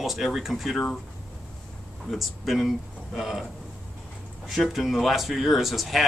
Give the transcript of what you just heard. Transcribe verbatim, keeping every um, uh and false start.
Almost every computer that's been in, uh, shipped in the last few years has had.